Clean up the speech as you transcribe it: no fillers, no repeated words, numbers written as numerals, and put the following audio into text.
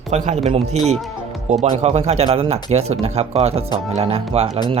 ค่อนข้างจะเป็นมุมที่หัวบอลเขาค่อนข้างจะรับน้ำหนักเยอะสุดนะครับ ก็ทดสอบมาแล้วนะว่ารับน้ำหนัก